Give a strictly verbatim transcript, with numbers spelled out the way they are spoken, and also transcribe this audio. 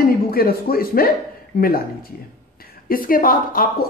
नींबू के रस को इसमें मिला लीजिए। इसके बाद आपको।